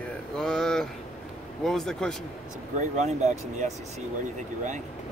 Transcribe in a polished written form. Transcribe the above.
Yeah. What was the question? Some great running backs in the SEC. Where do you think you rank?